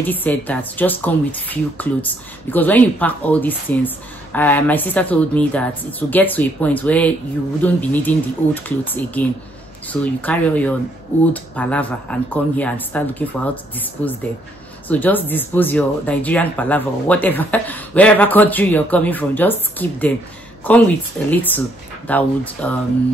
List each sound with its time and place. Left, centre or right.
0.0 s speech: centre